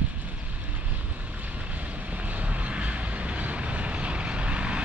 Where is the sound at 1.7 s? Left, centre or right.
Right.